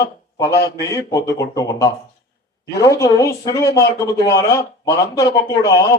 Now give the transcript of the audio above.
ఫలాన్ని పొందుకుంటూ ఉన్నాం. ఈరోజు సిలువ మార్గము ద్వారా మనందరము కూడా.